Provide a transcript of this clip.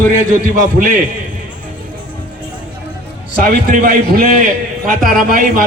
Jyotiba Phule, Savitribai Phule, Mata Ramai.